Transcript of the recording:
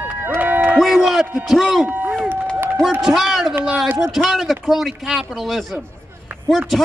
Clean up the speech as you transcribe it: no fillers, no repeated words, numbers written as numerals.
We want the truth. We're tired of the lies. We're tired of the crony capitalism. We're tired.